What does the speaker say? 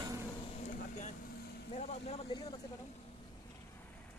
मेरा मत ले लिया ना बक्से।